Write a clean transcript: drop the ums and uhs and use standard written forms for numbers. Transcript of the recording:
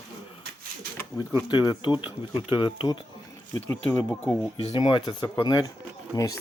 Відкрутили тут, відкрутили тут, відкрутили бокову, і знімається ця панель вместе.